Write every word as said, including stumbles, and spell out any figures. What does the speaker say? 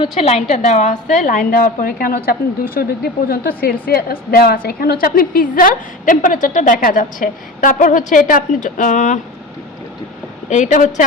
হচ্ছে লাইনটা দেওয়া আছে। লাইন দেওয়ার পর এখানে হচ্ছে আপনি দুশো ডিগ্রি পর্যন্ত সেলসিয়াস দেওয়া আছে। এখানে হচ্ছে আপনি পিৎজার টেম্পারেচারটা দেখা যাচ্ছে। তারপর হচ্ছে এটা আপনি এইটা হচ্ছে।